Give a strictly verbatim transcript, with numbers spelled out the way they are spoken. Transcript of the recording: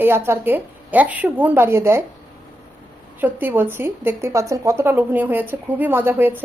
এই আচারকে একশো গুণ বাড়িয়ে দেয়। সত্যি বলছি, দেখতেই পাচ্ছেন কতটা লোভনীয় হয়েছে, খুবই মজা হয়েছে।